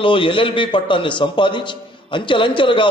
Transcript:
LLB పట్టాన్ని సంపాదించి అంచెలంచెలుగా.